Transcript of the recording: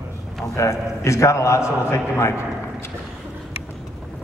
Okay. He's got a lot, so we'll take the mic.